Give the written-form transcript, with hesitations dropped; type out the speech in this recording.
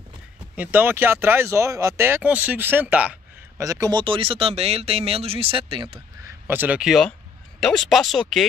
Então aqui atrás, ó, eu até consigo sentar. Mas é porque o motorista também ele tem menos de 1,70. Mas olha aqui, ó. Tem um espaço ok.